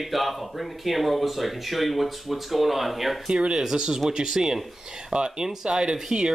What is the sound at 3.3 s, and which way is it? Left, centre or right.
Speech, centre.